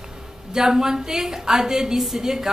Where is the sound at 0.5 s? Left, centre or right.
Centre.